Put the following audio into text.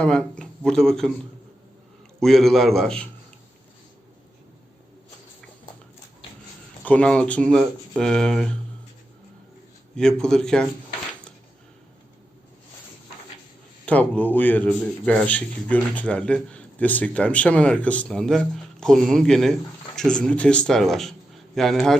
Hemen burada bakın uyarılar var. Konu anlatımı yapılırken tablo, uyarı veya şekil, görüntülerle desteklenmiş. Hemen arkasından da konunun gene çözümlü testler var. Yani her